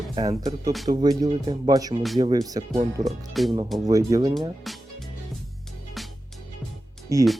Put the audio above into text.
Enter, тобто виділити. Бачимо, з'явився контур активного виділення. І